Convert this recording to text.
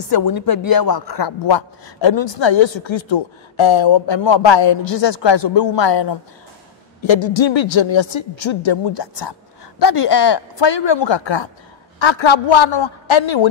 Sɛ wɔ nipa biara wɔ akraboa. Ɛno nti na Yesu Kristo mmerɛ ɔbaeɛ no, Jesus Christ ɔbɛwu maeɛ no, yɛde din bi gye no, yɛse Juda mu gyata. Daddy, fa yɛwura mu kakra. Akraboa no ɛne wɔ.